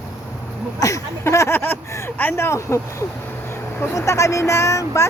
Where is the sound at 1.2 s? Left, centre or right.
Left.